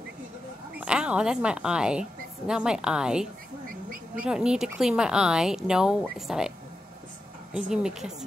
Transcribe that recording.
Ow, that's my eye. Not my eye. You don't need to clean my eye. No, stop it. You give me a kiss.